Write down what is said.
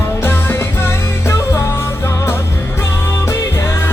ได้ไหมก็รอก่อนรอไม่นาน